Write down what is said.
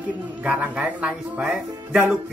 Garang gaeng nangis bae jaluk.